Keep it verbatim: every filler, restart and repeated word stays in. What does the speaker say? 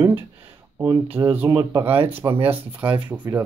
Und äh, somit bereits beim ersten Freiflug wieder.